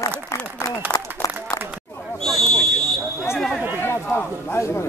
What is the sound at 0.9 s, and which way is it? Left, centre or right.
Speech, left.